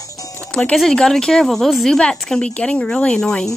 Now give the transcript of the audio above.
Like I said, you gotta be careful. Those Zubats can be getting really annoying.